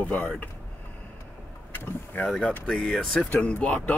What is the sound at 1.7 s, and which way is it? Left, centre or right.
Speech, left.